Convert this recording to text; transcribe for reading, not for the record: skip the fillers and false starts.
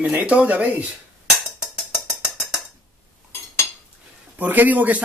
Meneíto, ya veis. ¿Por qué digo que está